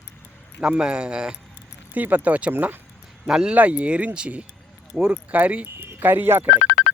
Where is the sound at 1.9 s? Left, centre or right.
Right.